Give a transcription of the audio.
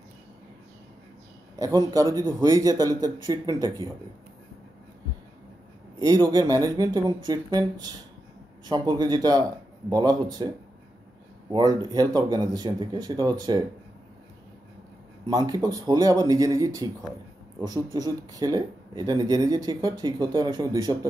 এখন কারো যদি হয়ে যায় তাহলে তার ট্রিটমেন্টটা কী হবে? এই রোগের ম্যানেজমেন্ট এবং ট্রিটমেন্ট সম্পর্কে যেটা বলা হচ্ছে world health organisation থেকে, সেটা হচ্ছে মাঙ্কিপক্স হলে আবার নিজে নিজেই ঠিক হয়, ওষুধ টষুধ খেলে এটা নিজে নিজে ঠিক হয়, ঠিক হতে অনেক সময় 2 সপ্তাহ।